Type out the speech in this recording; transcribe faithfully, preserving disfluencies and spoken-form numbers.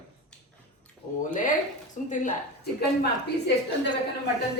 ಓಲೆ ಸುಮ್ ತಿನ್ಲ. Chicken piece ಎಷ್ಟೊಂದು ಬೇಕಂದ್ರೆ ಮಟನ್.